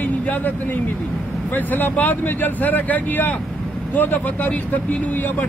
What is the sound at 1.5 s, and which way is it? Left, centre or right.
Speech, left.